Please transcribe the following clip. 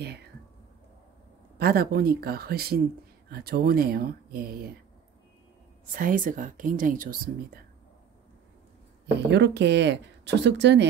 예, 받아보니까 훨씬 좋으네요. 예. 사이즈가 굉장히 좋습니다. 예, 요렇게 추석 전에.